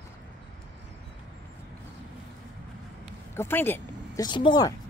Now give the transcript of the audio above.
Go find it. There's some more.